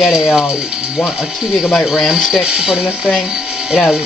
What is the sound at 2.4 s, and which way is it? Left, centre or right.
Speech, centre.